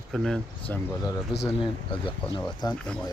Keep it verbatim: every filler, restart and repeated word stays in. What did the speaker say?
کنین، زنگوله را بزنین، از افغان وطن حمایت.